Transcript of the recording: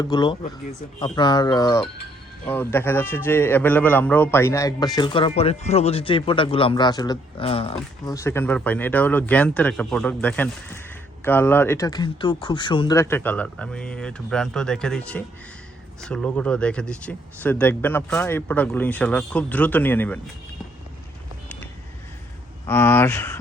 গুলো আপনার দেখা যাচ্ছে যে অ্যাভেলেবেল আমরাও পাই না। একবার সেল করার পরে পরবর্তীতে এই প্রোডাক্টগুলো আমরা আসলে সেকেন্ডবার পাই না। এটা হলো গ্যান্তের একটা প্রোডাক্ট, দেখেন কালার, এটা কিন্তু খুব সুন্দর একটা কালার। আমি একটু ব্র্যান্ডটাও দেখে দিচ্ছি, সো লোগোটাও দেখে দিচ্ছি। সো দেখবেন আপনারা এই প্রোডাক্টগুলো ইনশাল্লাহ খুব দ্রুত নিয়ে নেবেন। আর